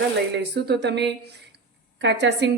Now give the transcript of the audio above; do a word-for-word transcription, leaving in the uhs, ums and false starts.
લઈ લઈશું. તો તમે કાચા સિંગ.